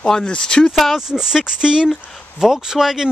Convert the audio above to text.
On this 2016 Volkswagen